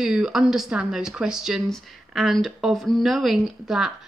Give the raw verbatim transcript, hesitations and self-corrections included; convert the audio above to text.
To understand those questions and of knowing that.